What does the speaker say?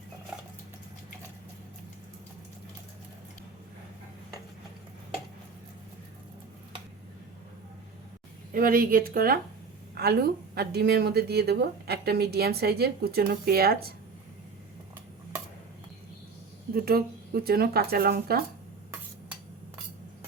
এবার এই গ্রেট করা আলু আর ডিমের মধ্যে দিয়ে দেবো একটা মিডিয়াম সাইজের কুচনো পেঁয়াজ, দুটো কুচনো কাঁচা লঙ্কা।